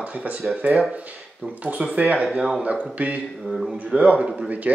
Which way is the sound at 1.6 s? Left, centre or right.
Right.